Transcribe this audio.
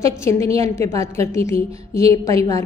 तक चंदनिया इन पे बात करती थी, ये परिवार।